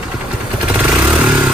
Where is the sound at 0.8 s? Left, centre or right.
Centre.